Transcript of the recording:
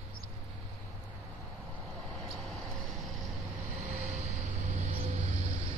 (no speech)